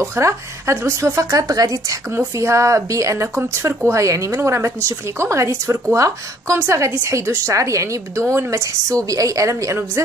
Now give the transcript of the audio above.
أخرى. هاد الوصفة فقط غادي تحكموا فيها بأنكم تفركوها، يعني من وراء ما تنشف لكم غادي تفركوها comme ça غادي تحيدوا الشعر، يعني بدون ما تحسوا باي الم، لأنه بزاف.